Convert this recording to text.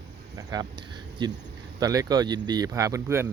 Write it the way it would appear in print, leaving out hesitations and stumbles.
นะครับ ตาเล็กก็ยินดีพาเพื่อนๆ